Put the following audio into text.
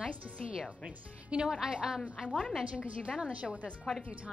Nice to see you. Thanks. You know what, I want to mention, because you've been on the show with us quite a few times.